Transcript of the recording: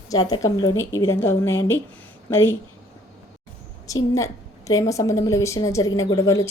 జాతకంలోని ఈ విధంగా ఉన్నాయండి. మరి చిన్న ప్రేమ సంబంధముల విషయంలో జరిగిన గొడవలు.